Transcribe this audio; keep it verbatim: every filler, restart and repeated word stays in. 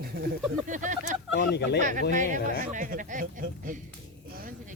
ตอนนี้ก็เละก็แห้งแล้วนะ มันสิได้